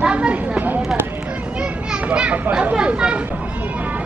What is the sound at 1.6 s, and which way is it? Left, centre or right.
Children playing, centre.